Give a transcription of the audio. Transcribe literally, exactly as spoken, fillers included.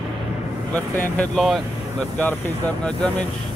Left hand headlight, left guard appears to have no damage.